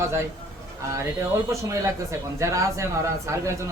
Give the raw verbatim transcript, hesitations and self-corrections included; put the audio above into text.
যায়। আর এটা অল্প সময় লাগতেছে এখন, যারা আছেন ওরা সার্ভের জন্য।